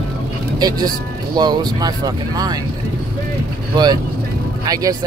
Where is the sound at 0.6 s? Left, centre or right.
Centre.